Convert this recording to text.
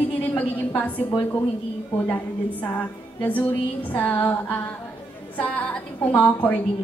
Hindi rin magiging possible kung hindi po dahil din sa Lazuri, sa ating po mga coordinators.